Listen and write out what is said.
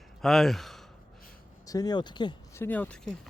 아휴, 제니야 어떡해? 제니야 어떡해?